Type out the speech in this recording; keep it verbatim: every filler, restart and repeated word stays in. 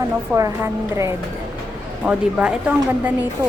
Ano, four hundred. O, diba? Ito ang ganda nito.